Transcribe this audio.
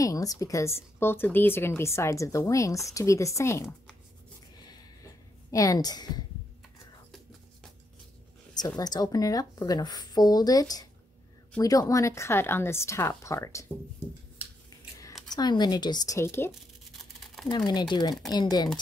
Wings, because both of these are going to be sides of the wings, to be the same. And so let's open it up. We're going to fold it. We don't want to cut on this top part. So I'm going to just take it and I'm going to do an indent.